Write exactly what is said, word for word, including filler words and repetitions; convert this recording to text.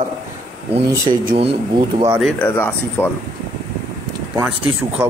উনিশে জুন বুধবারের রাশিফল। পাঁচটি সুখবর।